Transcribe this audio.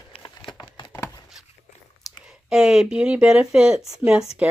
A Beauty Benefits mascara.